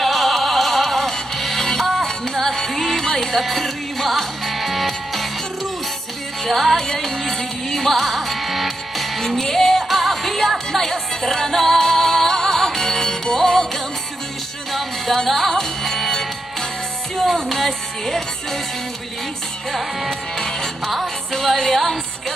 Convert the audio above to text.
От Надыма и до Крыма, Русь святая неделима, необъятная страна, Богом свыше нам дана. Все на сердце очень близко, от Славянска.